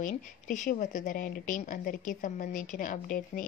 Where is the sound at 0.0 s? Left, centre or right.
Left.